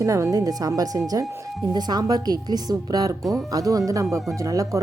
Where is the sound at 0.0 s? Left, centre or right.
Right.